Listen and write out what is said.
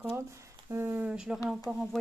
Je leur ai encore envoyé.